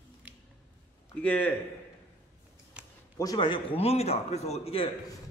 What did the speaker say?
이게 보시면 이게 고무입니다. 그래서 이게